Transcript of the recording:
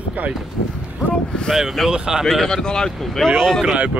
Kijken. Waarom? Wij wilden gaan. Weet je waar het al uitkomt? Weet je al kruipen.